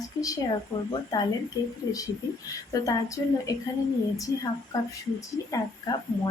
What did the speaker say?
আজকে শেয়ার করব তালের কেক রেসিপি। তো তার জন্য এখানে নিয়েছি হাফ কাপ সুজি, 1 কাপ।